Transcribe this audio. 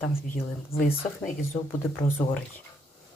Там білим. Висохне, і зуб буде прозорий.